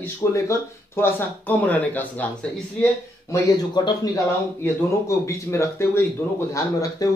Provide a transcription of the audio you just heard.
इसको लेकर थोड़ा सा कम रहने का चांस है। इसलिए मैं ये जो कट ऑफ निकाला हूँ ये दोनों को बीच में रखते हुए, दोनों को ध्यान में रखते हुए।